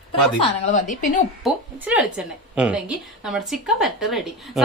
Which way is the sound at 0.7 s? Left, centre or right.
Left.